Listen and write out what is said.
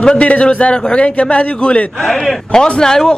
Khudbaddii ra'iisul wasaare ku-xigeenka Mahdi Guuleed hoosna ay ugu.